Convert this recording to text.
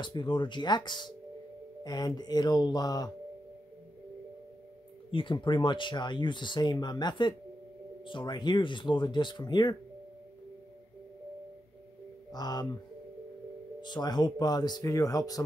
USBLoaderGX, and it'll you can pretty much use the same method. So right here, just load the disk from here. So I hope this video helps some.